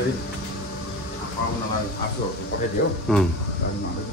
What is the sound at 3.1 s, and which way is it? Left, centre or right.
Speech, centre.